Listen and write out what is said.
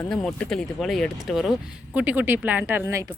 வந்து மொட்டுக்கள் இது போல் எடுத்துகிட்டு வரும். குட்டி குட்டி பிளான்ட்டாக இருந்தால் இப்போ.